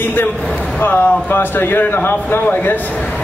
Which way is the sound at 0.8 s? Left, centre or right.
Left.